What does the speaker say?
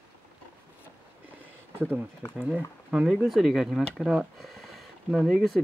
ちょっと待ってくださいね。まあ、目薬がありますから、まあ、目薬。